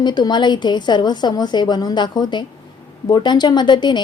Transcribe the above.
मी तुम्हाला इथे सर्व समोसे बनवून दाखवते. बोटांच्या मदतीने.